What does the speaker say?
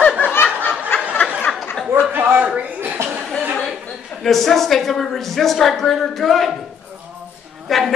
Work hard. Necessitates that we resist our greater good. That